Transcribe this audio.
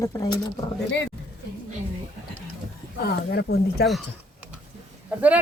ആ, അങ്ങനെ പൊന്തിച്ചാ വെച്ചോ.